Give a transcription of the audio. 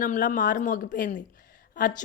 మారుమోగిపోయింది.